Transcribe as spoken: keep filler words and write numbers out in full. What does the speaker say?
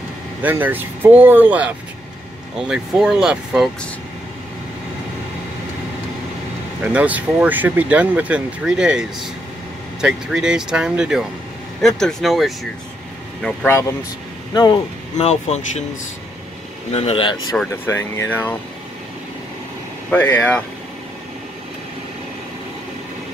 Then there's four left. Only four left, folks. And those four should be done within three days. Take three days time to do 'em. If there's no issues, no problems, no malfunctions, none of that sort of thing, you know. But yeah.